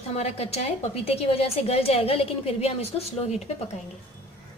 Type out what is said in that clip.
हमारा कच्चा है, पपीते की वजह से गल जाएगा, लेकिन फिर भी हम इसको स्लो हीट पे पकाएंगे।